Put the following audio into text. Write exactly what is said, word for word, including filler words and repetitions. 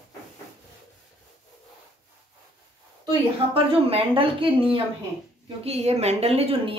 तो यहाँ पर जो मेंडल के नियम हैं, क्योंकि ये मेंडल ने जो नियम